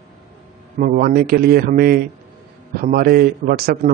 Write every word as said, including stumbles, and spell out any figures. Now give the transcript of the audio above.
मंगवाने के लिए हमें हमारे व्हाट्सएप।